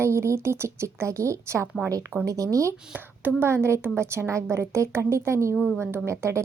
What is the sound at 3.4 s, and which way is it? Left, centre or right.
A woman's voice, right.